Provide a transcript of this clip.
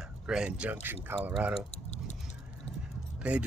Grand Junction, Colorado. Pedro.